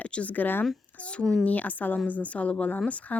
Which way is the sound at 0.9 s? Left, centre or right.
Centre.